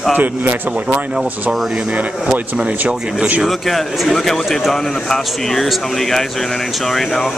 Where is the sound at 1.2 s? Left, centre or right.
Centre.